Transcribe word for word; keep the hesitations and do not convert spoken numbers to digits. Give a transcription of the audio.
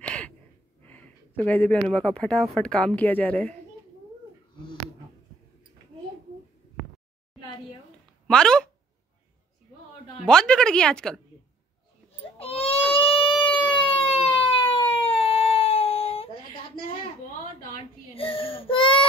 तो गाइस अभी अनुमा का फटाफट काम किया जा रहा है। मारू बहुत बिगड़ गई आजकल।